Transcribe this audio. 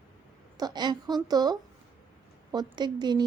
তো এখন তো প্রত্যেক দিনই।